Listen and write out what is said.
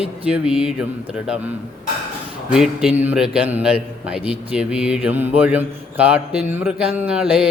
വീഴും ദൃഢം. വീട്ടിൻ മൃഗങ്ങൾ മരിച്ചു വീഴുമ്പോഴും കാട്ടിൻ മൃഗങ്ങളെ.